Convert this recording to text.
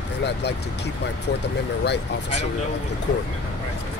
And I'd like to keep my Fourth Amendment right, officer of the court.